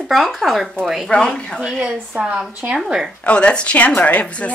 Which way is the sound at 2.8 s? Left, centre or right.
Centre.